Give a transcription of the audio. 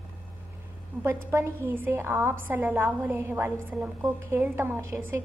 बचपन ही से आप सल्लल्लाहु अलैहि वसल्लम को खेल तमाशे से।